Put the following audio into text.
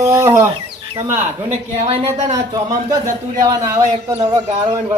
ઓહો, તમે આઢોને કહેવાય નતા ને, આ ચોમામ તો જતું રહેવાના આવે. એક તો નવરો ગાળો ને.